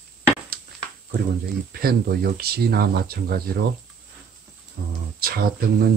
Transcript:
그리고 이제 이 팬도 역시나 마찬가지로 차 닦는.